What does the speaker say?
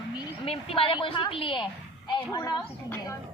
मी ती माझ्याकडून शिकली आहे. ए, माझ्याकडून शिकली आहे.